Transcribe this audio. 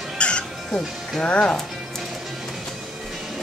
Good girl.